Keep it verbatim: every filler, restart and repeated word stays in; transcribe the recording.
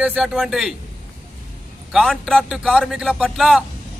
చేసేటువంటి కాంట్రాక్టు కార్మికుల పట్ల.